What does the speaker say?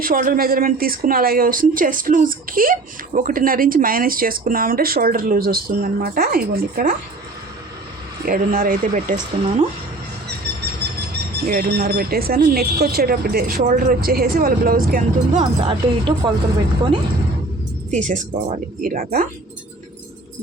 Shoulder measurement తీసుకున్న అలాగే వస్తుంది. చెస్ట్ లూజ్కి 1.5 ఇంచ్ మైనస్ చేసుకున్నామంటే షోల్డర్ లూజ్ వస్తుంది అనమాట. ఇదిగోండి ఇక్కడ 7.5 అయితే పెట్టేస్తున్నాను. 7.5 పెట్టేశాను. నెక్ వచ్చేటప్పుడు షోల్డర్ వచ్చేసేసి వాళ్ళ బ్లౌజ్కి ఎంత ఉందో అంత అటు ఇటు కొలతలు పెట్టుకొని తీసేసుకోవాలి ఇలాగా.